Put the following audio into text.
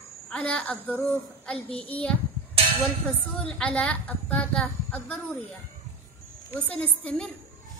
على الظروف البيئية والحصول على الطاقة الضرورية، وسنستمر.